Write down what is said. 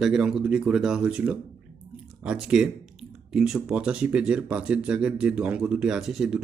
দাগের অঙ্ক দুটি করে দেওয়া হয়েছিল। আজকে 385 পেজের পাঁচের দাগের যে অঙ্ক দুটি আছে সেই দুটি।